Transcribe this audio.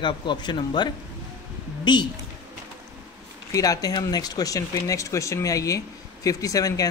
आपको option number D. फिर आते हैं हम नेक्स्ट क्वेश्चन पे। नेक्स्ट क्वेश्चन में आइए, 57 का।